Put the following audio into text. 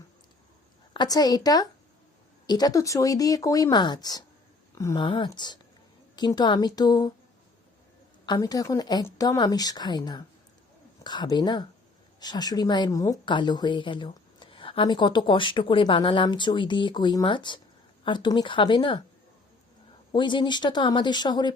আচ্ছা, এটা তো চই দিয়ে কই মাছ। মাছ? কিন্তু আমি তো এখন একদম আমিষ খাই না। খাবে না? শাশুড়ি মায়ের মুখ কালো হয়ে গেল। আমি কত কষ্ট করে বানালাম চই দিয়ে কই মাছ, আর তুমি খাবে না? ওই জিনিসটা তো আমাদের শহরে।